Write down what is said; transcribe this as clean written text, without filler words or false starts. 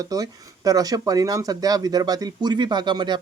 होतोय. तर असे परिणाम सध्या विदर्भातील पूर्वी भागामध्ये.